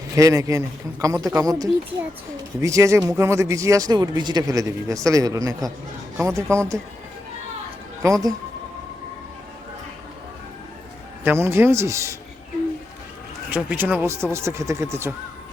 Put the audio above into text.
খেয়ে নে, খেয়ে নে, কামড় দে, কামড় দে। বিচি আছে। বিচি আছে, মুখের মধ্যে বিচি আসলে ওর বিচিটা ফেলে দিবি, ব্যাস তাহলেই হলো। নে খা, কামড় দে, কামড় দে, কামড় দে। কেমন ঘেমেছিস? চ, পিছনে বসতে বসতে খেতে খেতে চ।